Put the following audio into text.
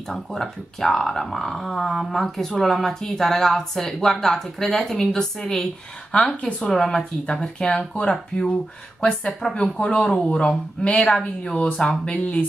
Ancora più chiara, ma anche solo la matita, ragazze, guardate, credetemi, indosserei anche solo la matita perché è ancora più, questo è proprio un colore oro, meravigliosa, bellissima.